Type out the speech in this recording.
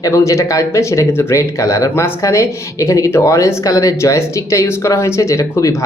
এবং যেটা কাটবেন সেটা কিন্তু রেড কালার। আর মাঝখানে এখানে কিন্তু অরেঞ্জ কালারের জয়স্টিকটা ইউজ করা হয়েছে, যেটা খুবই ভালো।